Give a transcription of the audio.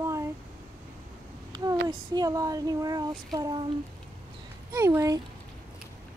Why? I don't really see a lot anywhere else, but anyway.